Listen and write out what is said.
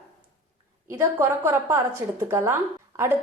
இதை கொர கொரப்பாக அரைச்சி எடுத்துக்கலாம். அடுத்து.